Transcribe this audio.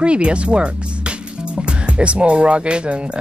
Previous works. It's more rugged and